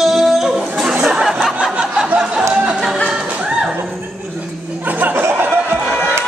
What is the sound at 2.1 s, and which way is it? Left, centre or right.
Music, centre.